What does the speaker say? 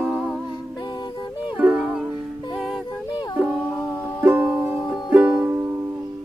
恵みを恵みを。